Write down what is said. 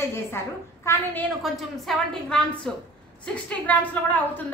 చేశారు. కానీ నేను కొంచెం 70 గ్రామ్స్ 60 గ్రామ్స్లో కూడా అవుతుంది.